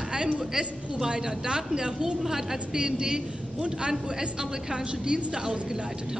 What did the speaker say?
Einem US-Provider Daten erhoben hat als BND und an US-amerikanische Dienste ausgeleitet hat.